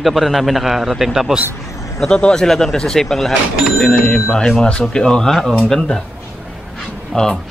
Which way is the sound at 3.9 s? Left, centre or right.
Left.